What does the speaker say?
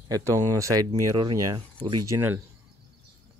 Itong side mirror niya, original.